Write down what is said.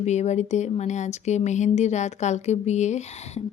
বিয়ে বাড়িতে, মানে আজকে মেহেন্দির রাত, কালকে বিয়ে।